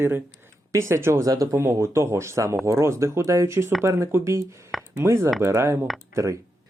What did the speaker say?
Після чого за допомогою того ж самого роздиху, даючи супернику бій, ми забираємо 3.